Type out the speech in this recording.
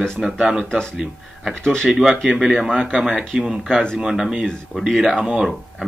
35 taslim. Akitoa ushahidi wake mbele ya mahakama ya hakimu mkazi mwandamizi Odira Amoro.